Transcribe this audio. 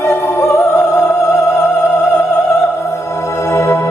(no speech)